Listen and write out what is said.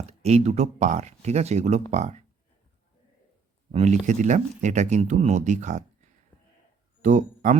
এই দুটো পার, ঠিক আছে, এগুলো পার আমি লিখে দিলাম, এটা কিন্তু নদী খাত। তো আমরা।